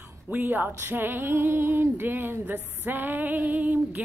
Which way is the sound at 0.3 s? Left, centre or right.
Right.